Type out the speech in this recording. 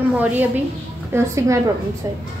हो रही है अभी सिग्नल प्रॉब्लम से।